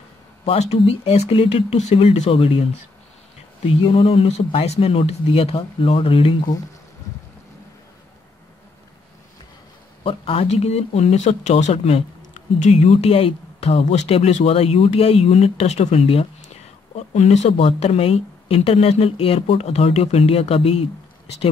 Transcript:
Was to be escalated to civil disobedience. तो ये उन्होंने 1922 में नोटिस दिया था लॉर्ड रीडिंग को। और आज ही के दिन 1964 में जो यूटीआई था वो स्टेब्लिश हुआ था, UTI Unit Trust of India. और 1972 में ही International Airport Authority of India का भी।